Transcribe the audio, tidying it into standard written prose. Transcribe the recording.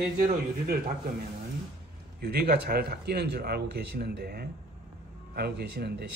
세제로 유리를 닦으면은 유리가 잘 닦이는 줄 알고 계시는데.